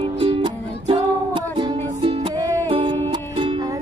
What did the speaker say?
And I don't wanna miss a thing. I